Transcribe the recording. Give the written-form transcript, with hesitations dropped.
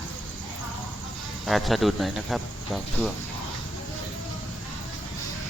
อาจสะดุดหน่อยนะครับบางช่วง